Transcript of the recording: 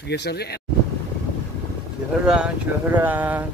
Gesernya. Ciherang, Ciherang.